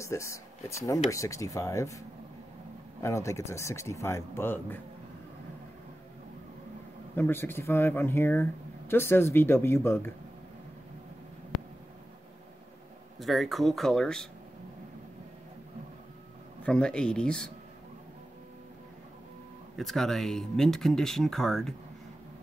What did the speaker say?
This? It's number 65. I don't think it's a 65 bug. Number 65 on here just says VW Bug. It's very cool colors from the 80s. It's got a mint condition card.